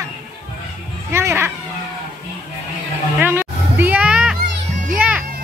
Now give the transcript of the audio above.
Nyalira. Yang dia.